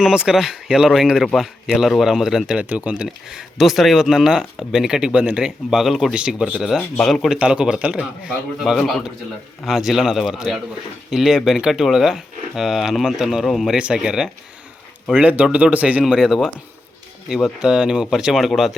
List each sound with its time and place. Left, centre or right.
0.0 s speech: centre
2.6 s speech: right
3.2 s speech: centre
6.1 s speech: centre
6.6 s speech: centre
7.3 s speech: centre
8.6 s speech: centre
13.7 s speech: centre
15.2 s speech: right
16.0 s speech: centre